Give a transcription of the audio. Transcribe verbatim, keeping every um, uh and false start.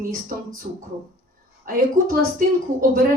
Вмістом цукру. А яку пластинку обережно